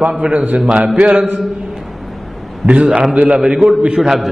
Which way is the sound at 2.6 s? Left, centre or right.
Centre.